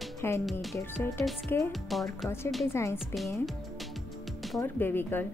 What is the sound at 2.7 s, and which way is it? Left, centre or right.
Speech, left.